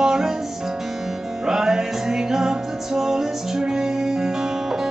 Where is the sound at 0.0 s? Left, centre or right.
Centre.